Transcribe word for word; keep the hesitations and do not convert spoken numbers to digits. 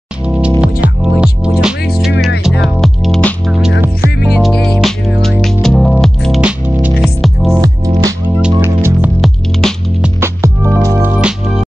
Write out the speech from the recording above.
Which I, which which I'm literally streaming right now. I'm I'm streaming in game, streaming live.